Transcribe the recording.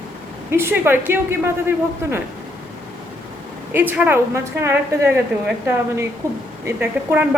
নিশ্চয়ই করে। কেউ কি মাতাদির ভক্ত নয়? এছাড়াও মাঝখানে আর একটা জায়গাতেও একটা মানে খুব এটা একটা কোরআন।